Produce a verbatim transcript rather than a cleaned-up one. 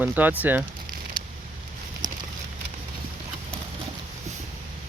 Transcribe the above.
Документація.